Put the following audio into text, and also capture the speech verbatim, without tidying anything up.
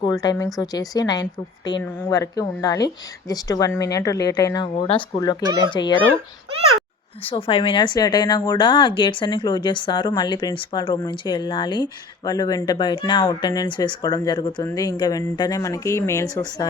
School timings వచ్చేసి nine fifteen వరకు ఉండాలి. Just one minute late అయినా కూడా స్కూల్లోకి ఎలా చెయ్యరు. So five minutes late అయినా కూడా గేట్స్ అన్ని క్లోజ్ చేస్తారు. మళ్ళీ ప్రిన్సిపాల్ రూమ్ నుంచి వెళ్ళాలి. వాళ్ళు వెంట బయటనే అటెండెన్స్ వేసుకోవడం జరుగుతుంది. ఇంకా వెంటనే మనకి మెయిల్స్ వస్తాయి.